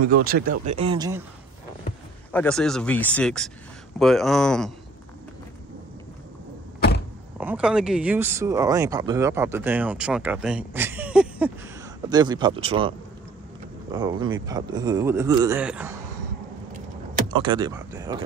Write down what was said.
We go check out the engine. Like I said, it's a V6, but I'm gonna kind of get used to. Oh, I ain't popped the hood. I popped the damn trunk, I think. I definitely popped the trunk. Oh, let me pop the hood. Where the hood at? Okay, I did pop that. Okay.